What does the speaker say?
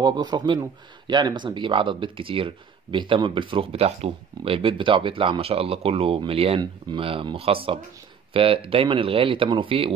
هو بيفرخ منه. يعني مثلا بيجيب عدد بيض كتير، بيهتم بالفروخ بتاعته، البيض بتاعه بيطلع ما شاء الله كله مليان مخصب. فدايما الغالي ثمنه فيه.